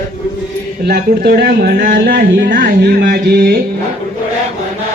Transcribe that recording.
लाकूड तोड्या म्हणाला ही नाही माझी.